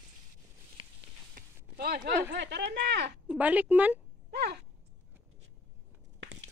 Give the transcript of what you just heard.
Hoy, hoy, hoy, tara na! Balik man.